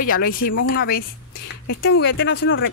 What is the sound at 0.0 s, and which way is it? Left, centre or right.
A woman's voice, left.